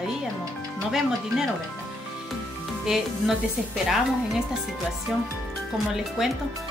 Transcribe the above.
No vemos dinero, ¿verdad? Nos desesperamos en esta situación. Como les cuento,